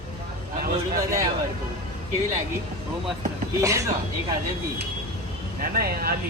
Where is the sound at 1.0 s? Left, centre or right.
Centre.